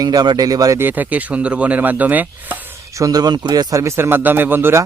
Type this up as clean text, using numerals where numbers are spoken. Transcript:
আমরা ডেলিভারি দিয়ে থাকি সুন্দরবনের মাধ্যমে, সুন্দরবন কুরিয়ার সার্ভিসের মাধ্যমে বন্ধুরা।